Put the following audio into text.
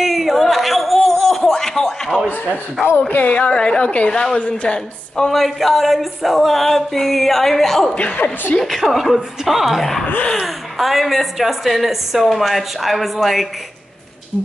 Oh, ow, oh, ow, ow. Always stretching. Okay, all right, okay, that was intense. Oh my God, I'm so happy. Oh God, Chico, stop. Yeah. I miss Justin so much. I was like